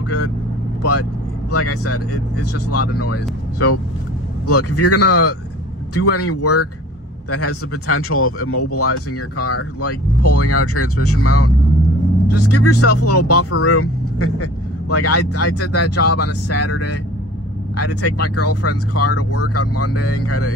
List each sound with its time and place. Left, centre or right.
1.5 s vehicle: left
2.7 s speech: left